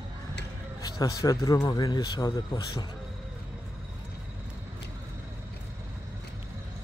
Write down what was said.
Šta sve drumovi nisu ovde poslali.